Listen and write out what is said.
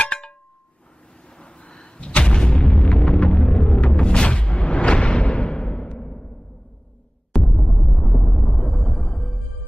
(no speech)